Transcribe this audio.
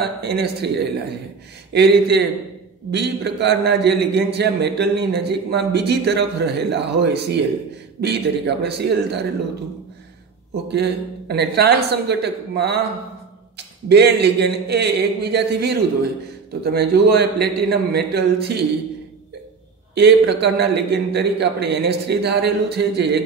NH3 રહેલા છે. એ રીતે બી પ્રકારના જે લિગેન્ડ છે, મેટલની નજીકમાં બીજી તરફ રહેલા હોય સીએલ, બી તરીકે આપણે સીએલ ધારેલું હતું. ઓકે, અને ટ્રાન્સ સમઘટકમાં બે લિગેન્ડ એ એકબીજાથી વિરુદ્ધ હોય, તો તમે જુઓ, એ પ્લેટિનમ મેટલથી એ પ્રકારના લિગેન્ડ તરીકે આપણે NH3 ધારેલું છે, જે એક.